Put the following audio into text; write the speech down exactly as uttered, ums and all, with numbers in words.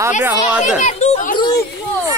Abre a roda. É do grupo.